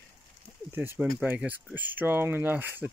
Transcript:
This windbreaker is strong enough. The